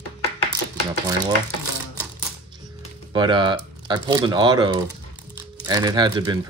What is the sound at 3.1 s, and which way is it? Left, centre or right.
Speech, centre.